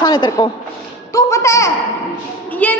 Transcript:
खाने तेरे को। तू पता है ये।